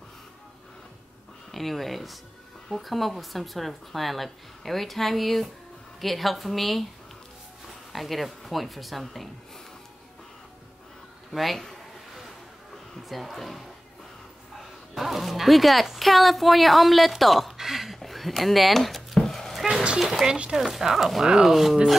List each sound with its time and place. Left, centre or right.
1.5 s speech: centre
7.9 s speech: centre
11.3 s speech: centre
13.1 s speech: centre
15.0 s speech: centre
20.0 s speech: centre